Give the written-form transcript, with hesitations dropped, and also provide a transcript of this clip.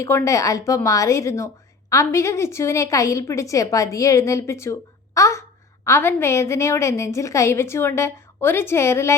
കൊണ്ട് അല്പം മാറിയിരുന്നു. അംബിക കിച്ചുവിനെ കയ്യിൽ പിടിച്ച് പതിയെ എഴുന്നേൽപ്പിച്ചു. ആ! അവൻ വേദനയോടെ നെഞ്ചിൽ കൈവച്ചുകൊണ്ട് ഒരു ചെയറിലായി.